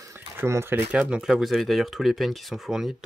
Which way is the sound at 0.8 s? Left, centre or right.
Centre.